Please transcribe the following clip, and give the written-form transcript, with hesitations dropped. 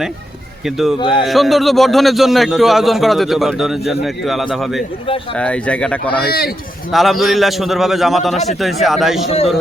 কিন্তু সৌন্দর্য বর্ধনের জন্য একটু আয়োজন করা যেতে পারে। বর্ধনের জন্য একটু আলাদাভাবে এই জায়গাটা করা হয়েছে। আলহামদুলিল্লাহ সুন্দরভাবে জামাত অনুষ্ঠিত হয়েছে, আদায় সুন্দর।